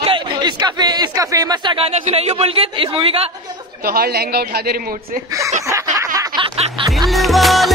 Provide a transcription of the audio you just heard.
इसका फेमस सा गाना सुनाइए पुलकित इस मूवी का। तो हर लहंगा उठा दे रिमोट से।